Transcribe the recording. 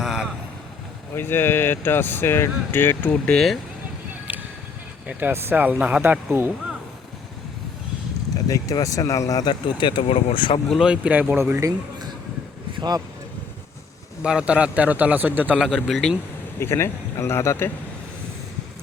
আর ওই যে এটা হচ্ছে day to day, এটা হচ্ছে আল নাহাদা 2। তা দেখতে পাচ্ছেন আল নাহাদা 2-তে এত বড় বড়, সবগুলোই প্রায় বড় বিল্ডিং, সব 12 তলা, 13 তলা, 14 তলা করে বিল্ডিং এখানে আল নাহাদাতে।